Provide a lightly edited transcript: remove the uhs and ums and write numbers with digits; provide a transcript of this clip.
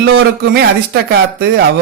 எல்லோருக்குமே அதிர்ஷ்ட காத்து.